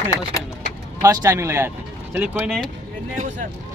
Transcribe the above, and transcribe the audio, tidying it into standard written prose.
First timing लगाए थे। चलिए कोई नहीं।